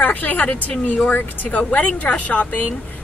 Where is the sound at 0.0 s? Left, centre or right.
Left.